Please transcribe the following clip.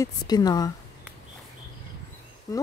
Спина.